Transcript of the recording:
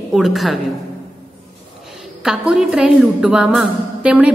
ઓળખાવ્યું. કાકોરી ટ્રેન લૂંટવામાં તેમણે